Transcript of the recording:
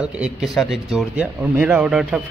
एक के साथ एक जोड़ दिया। और मेरा ऑर्डर था।